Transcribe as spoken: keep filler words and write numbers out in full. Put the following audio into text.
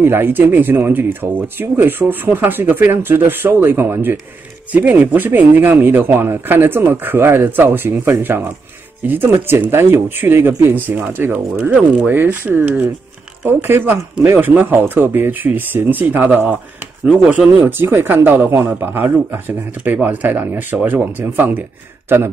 以来一件变形的玩具里头，我几乎可以说说它是一个非常值得收的一款玩具。即便你不是变形金刚迷的话呢，看着这么可爱的造型份上啊，以及这么简单有趣的一个变形啊，这个我认为是 OK 吧，没有什么好特别去嫌弃它的啊。如果说你有机会看到的话呢，把它入啊，这个这背包还是太大，你看手还是往前放点，站的。